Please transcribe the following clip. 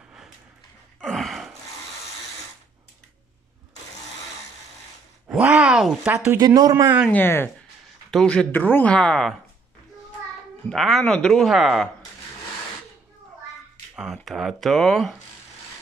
Wow, táto ide normálne. To už je druhá. Áno, druhá. A táto.